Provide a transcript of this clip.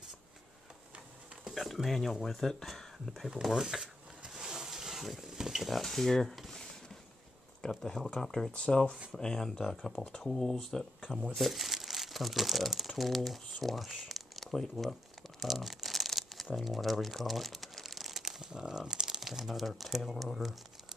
Got the manual with it and the paperwork. Let me take it out here. Got the helicopter itself and a couple of tools that come with it. Comes with a tool swash plate thing, whatever you call it. Got another tail rotor.